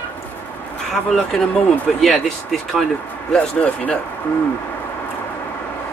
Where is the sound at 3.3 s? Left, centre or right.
Left.